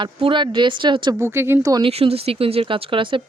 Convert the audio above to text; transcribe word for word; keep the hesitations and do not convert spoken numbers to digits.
আর পুরো ড্রেসটা হচ্ছে বুকে কিন্তু অনেক সুন্দর সিকোয়েন্সের কাজ করা আছে।